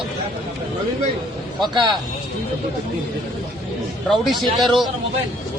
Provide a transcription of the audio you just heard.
ఒక rowdy sheeter.